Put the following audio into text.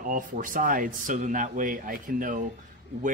All four sides, so then that way I can know where.